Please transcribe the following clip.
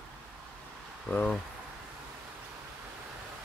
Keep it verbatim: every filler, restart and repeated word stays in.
Well,